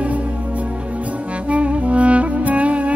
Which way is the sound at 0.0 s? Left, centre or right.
Right.